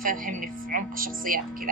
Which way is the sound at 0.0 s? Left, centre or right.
Right.